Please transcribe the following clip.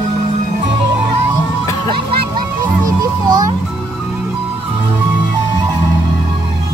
What we see before?